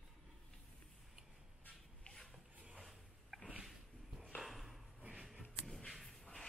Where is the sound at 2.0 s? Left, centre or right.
Centre.